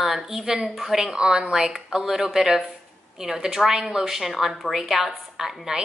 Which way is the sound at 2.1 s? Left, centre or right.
Centre.